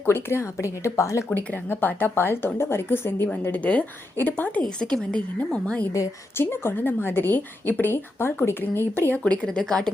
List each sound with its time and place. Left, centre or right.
0.0 s a woman's voice: left
1.3 s a woman's voice: left
4.8 s a woman's voice: centre
6.3 s a woman's voice: left
9.2 s a woman's voice: centre